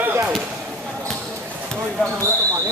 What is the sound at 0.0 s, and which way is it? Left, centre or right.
Chop, right.